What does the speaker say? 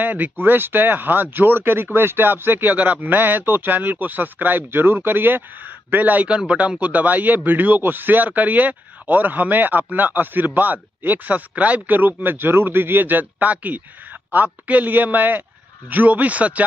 Request है, हाथ जोड़ के रिक्वेस्ट है आपसे कि अगर आप नए हैं तो चैनल को सब्सक्राइब जरूर करिए, bell icon button को दबाइए, वीडियो को शेयर करिए और हमें अपना आशीर्वाद एक सब्सक्राइब के रूप में जरूर दीजिए, ताकि आपके लिए मैं जो भी सच्चाई।